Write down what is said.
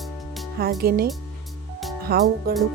ಹಾಗೆಯೇ ಹಾವುಗಳು.